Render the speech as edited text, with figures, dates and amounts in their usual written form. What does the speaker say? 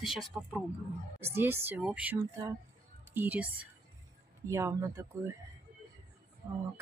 Сейчас попробую. Здесь, в общем-то, ирис явно такой.